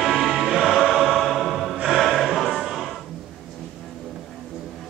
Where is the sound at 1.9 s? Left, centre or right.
Centre.